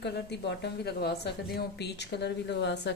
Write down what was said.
کلر دی باٹم وی لگوا سکدے ہو، پیچ کلر وی لگوا سکدے۔